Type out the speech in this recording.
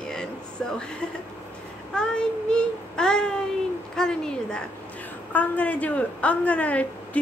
So I kind of needed that. I'm gonna do.